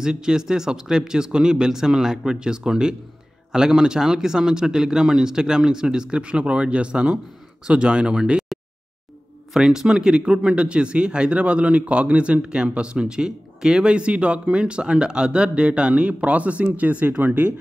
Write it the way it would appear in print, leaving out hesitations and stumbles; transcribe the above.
Visit చేస్తే subscribe చేసుకొని bell సింబల్ని యాక్టివేట్ చేసుకోండి. అలాగే మన ఛానల్కి సంబంధించిన టెలిగ్రామ్ అండ్ ఇన్స్టాగ్రామ్ లింక్స్ని డిస్క్రిప్షన్లో ప్రొవైడ్ చేస్తాను, సో జాయిన్ అవ్వండి. ఫ్రెండ్స్, మనకి రిక్రూట్మెంట్ వచ్చేసి హైదరాబాద్లోని కాగ్నిజెంట్ క్యాంపస్ నుంచి KYC documents and other డేటాని ప్రాసెసింగ్ చేసేటువంటి.